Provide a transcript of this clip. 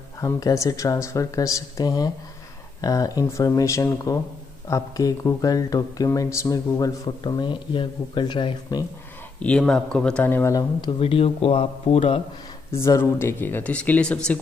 हम कैसे ट्रांसफ़र कर सकते हैं इंफॉर्मेशन को आपके गूगल डॉक्यूमेंट्स में, गूगल फ़ोटो में या गूगल ड्राइव में, ये मैं आपको बताने वाला हूँ। तो वीडियो को आप पूरा ज़रूर देखिएगा। तो इसके लिए सबसे